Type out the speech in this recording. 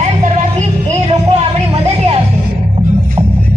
કરવાથી એ લોકો આપણી મદદે આવશે.